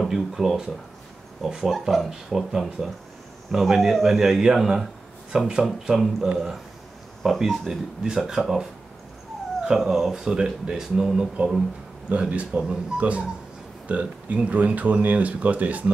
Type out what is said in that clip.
Dewclaws or four thumbs. Now when they are young, some puppies, these are cut off so that there's no problem, don't have this problem, because the ingrowing toenail is because there is